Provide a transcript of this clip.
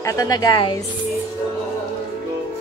Eto na, guys.